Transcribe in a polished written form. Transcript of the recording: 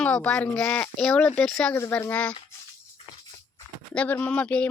பாருங்க, எவ்வளோ பெருசாகுது பாருங்க. இந்த பாரு மாமா, பெரிய.